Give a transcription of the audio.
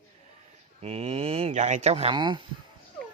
อยากให้เจ้าหำ